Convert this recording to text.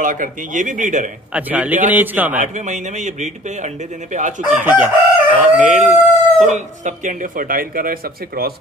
बड़ा करती हैं। ये भी ब्रीडर हैं। अच्छा, लेकिन एज कम है। 8वें महीने में ये ब्रीड पे अंडे देने पे आ चुकी हैं। ठीक है। और मेल फुल सबके अंडे फर्टाइल कर रहा है, सबसे क्रॉस।